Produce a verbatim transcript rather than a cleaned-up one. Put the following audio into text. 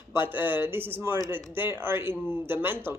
But uh, this is more that they are in the mental.